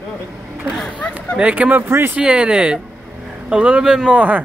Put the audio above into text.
Make him appreciate it a little bit more.